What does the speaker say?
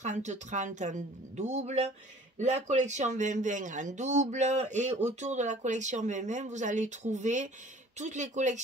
30-30 en double, la collection 20-20 en double, et autour de la collection 20-20, vous allez trouver toutes les collections.